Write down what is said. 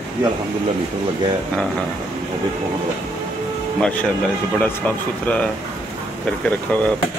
जी अल्हम्दुलिल्लाह मीटर लगा है। हाँ हाँ, देखो माशाअल्लाह, ये तो बड़ा साफ सुथरा करके रखा हुआ है।